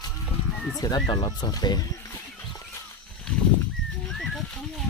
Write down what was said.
Ít sẽ đã tao lọt sọt tệ.